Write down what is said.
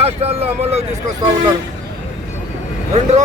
రాష్ట్రాల్లో అమల్లోకి తీసుకొస్తా ఉన్నారు. 2.